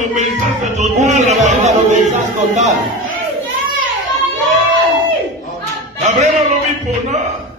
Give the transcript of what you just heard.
L'obéissance totale. Pour que tu arrives à l'obéissance totale. Abraham alobi pona.